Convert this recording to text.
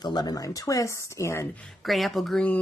The lemon lime twist and green apple green.